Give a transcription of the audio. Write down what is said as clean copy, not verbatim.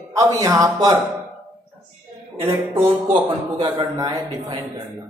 अब यहां पर इलेक्ट्रॉन को अपन को क्या करना है, डिफाइन करना।